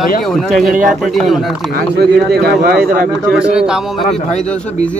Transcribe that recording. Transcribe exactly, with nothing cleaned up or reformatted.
के ओनर थे, प्रॉपर्टी के ओनर थे। दूसरे कामों में भी भाई दोस्तों बिजी।